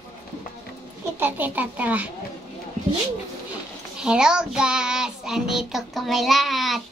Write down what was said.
Kita, kita, tara. Hello guys, andito kami lahat.